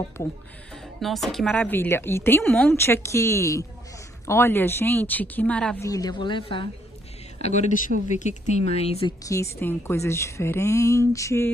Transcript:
Nossa, que maravilha. E tem um monte aqui. Olha, gente, que maravilha. Vou levar. Agora deixa eu ver o que que tem mais aqui, se tem coisas diferentes.